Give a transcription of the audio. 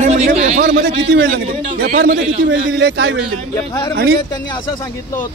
म्हणजे FIR मध्ये किती वेळ लागले? FIR मध्ये किती वेळ दिलेली आहे? काय वेळ दिली? FIR मध्ये त्यांनी असं सांगितलं होतं.